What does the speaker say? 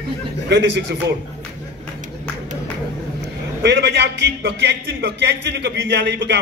2064. Ku yen ba jal kic, ba kiɛc thïn, ba kiɛc thïn, ke bï Nhialic bï gam.